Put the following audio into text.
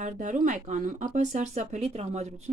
Հարդարում եք անում, ապա սարսափելի տրամադրություն։